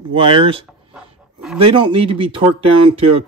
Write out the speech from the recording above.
wires, they don't need to be torqued down to a